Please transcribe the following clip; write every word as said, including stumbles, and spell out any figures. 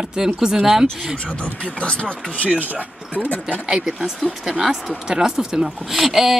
Kuzynem. Że już od piętnastu lat tu przyjeżdża. Kurde, ej, piętnastu, czternastu, czternastu w tym roku. E,